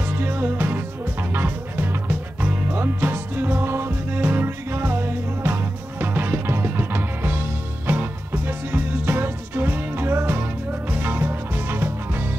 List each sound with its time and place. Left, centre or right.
0.2 s music: right